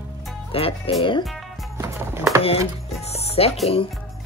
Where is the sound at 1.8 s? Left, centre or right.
Centre.